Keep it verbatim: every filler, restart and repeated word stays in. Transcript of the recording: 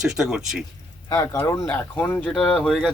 চেষ্টা করছি। হ্যাঁ, কারণ এখন যেটা হয়ে গেছে।